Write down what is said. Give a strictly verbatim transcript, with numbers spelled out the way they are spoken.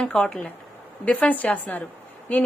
కావట్లే, డిఫెన్స్ చేస్తున్నారు. నేను.